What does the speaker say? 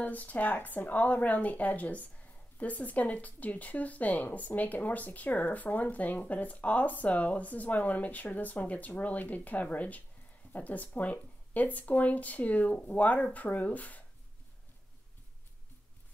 Those tacks and all around the edges. This is going to do two things: make it more secure for one thing, but it's also, this is why I want to make sure this one gets really good coverage at this point, it's going to waterproof.